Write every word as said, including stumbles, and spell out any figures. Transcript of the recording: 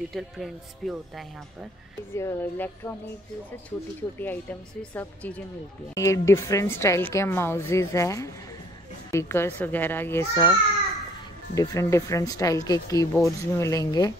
Digital prints भी होता है यहाँ पर। इलेक्ट्रॉनिक्स से छोटी छोटी आइटम्स भी सब चीज़ें मिलती हैं। ये डिफरेंट स्टाइल के माउसेज है, स्पीकर्स वगैरह, ये सब different different style के कीबोर्ड्स भी मिलेंगे।